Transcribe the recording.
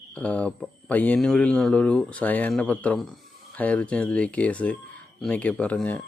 പയ്യന്നൂരിൽ നിന്നുള്ളൊരു സായാഹ്ന പത്രം ഹൈറിച്ചിനെതിരെ കേസ് എന്നൊക്കെ പറഞ്ഞ്.